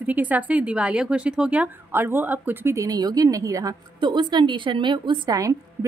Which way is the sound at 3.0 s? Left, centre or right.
Right.